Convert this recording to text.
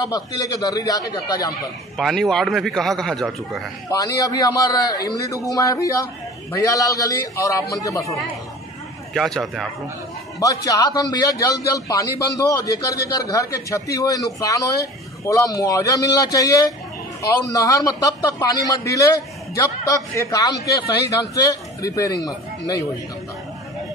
बस्ती लेके दर्री जाके चक्का जाम कर। पानी वार्ड में भी कहाँ कहाँ जा चुका है? पानी अभी हमारे इमली डुगू में है भैया, भैयालाल गली और आप मन के बसों। क्या चाहते हैं आप लोग? बस चाहत हन भैया जल्द जल्द पानी बंद हो और जेकर जेकर घर के क्षति होए, नुकसान होए, ओला मुआवजा मिलना चाहिए। और नहर में तब तक पानी मत ढीले जब तक ये काम के सही ढंग से रिपेयरिंग मत नहीं होई तब तक।